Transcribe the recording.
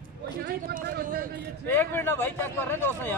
एक मिनट ना भाई, चेक कर रहे हैं दोस्त यार।